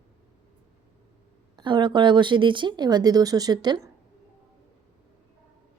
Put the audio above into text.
আবার কড়াই বসিয়ে দিয়েছি, এবার দিয়ে দেবো সর্ষের তেল।